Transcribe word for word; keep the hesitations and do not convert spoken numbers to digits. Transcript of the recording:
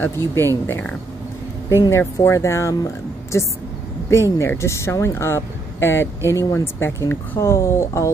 Of you being there, being there for them, just being there, just showing up at anyone's beck and call, all.